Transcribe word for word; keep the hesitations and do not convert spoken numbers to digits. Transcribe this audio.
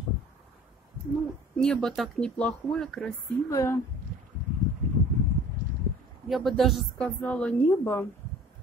Ну, небо так неплохое, красивое. Я бы даже сказала, небо.